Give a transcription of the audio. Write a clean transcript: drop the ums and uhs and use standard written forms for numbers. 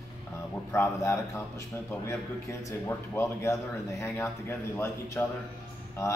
We're proud of that accomplishment, but we have good kids. They worked well together and they hang out together. They like each other.